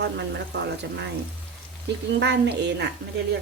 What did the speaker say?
อดมันมะละกอเราจะไหม้ จริงๆบ้านแม่เอน่ะ ไม่ได้เรียก